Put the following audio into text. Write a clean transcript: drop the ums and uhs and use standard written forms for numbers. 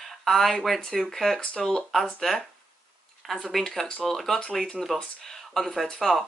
I went to Kirkstall Asda. As I've been to Kirkstall, I go to Leeds on the bus on the 34.